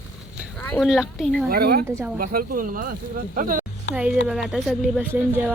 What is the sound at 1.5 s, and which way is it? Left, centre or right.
Speech, right.